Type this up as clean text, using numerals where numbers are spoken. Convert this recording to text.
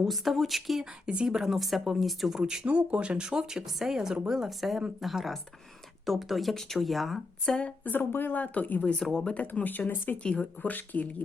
Уставочки, зібрано все повністю вручну, кожен шовчик, все я зробила, все гаразд. Тобто, якщо я це зробила, то і ви зробите, тому що не святі горшки.